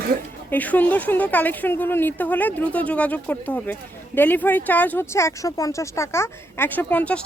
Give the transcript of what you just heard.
এই সুন্দর সুন্দর কালেকশনগুলো নিতে হলে দ্রুত যোগাযোগ করতে হবে। ডেলিভারি চার্জ হচ্ছে 150 টাকা, 150।